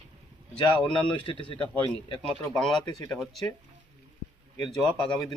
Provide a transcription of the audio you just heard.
যা অন্যান্য স্টেটে সেটা হয়নি, একমাত্র বাংলাতে সেটা হচ্ছে। এর জবাব আগামী দিন।